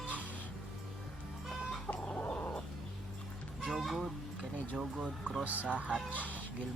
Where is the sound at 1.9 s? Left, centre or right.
Left.